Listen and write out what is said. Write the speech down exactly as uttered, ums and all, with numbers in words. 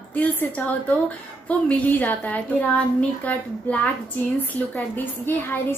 दिल से चाहो तो वो मिल ही जाता है। मेरा knee cut black jeans, look at this, ये हाई।